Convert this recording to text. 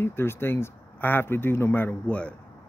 There's things I have to do no matter what.